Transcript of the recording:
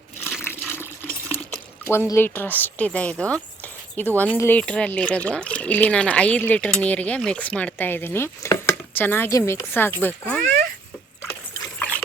1 ಲೀಟ್ರಷ್ಟಿದೆ ಇದು. ಇದು 1 ಲೀಟ್ರಲ್ಲಿರೋದು. ಇಲ್ಲಿ ನಾನು 5 ಲೀಟ್ರ್ ನೀರಿಗೆ ಮಿಕ್ಸ್ ಮಾಡ್ತಾಯಿದ್ದೀನಿ. ಚೆನ್ನಾಗಿ ಮಿಕ್ಸ್ ಆಗಬೇಕು.